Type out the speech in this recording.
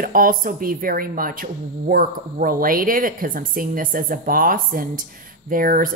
Could also be very much work related, because I'm seeing this as a boss, and there's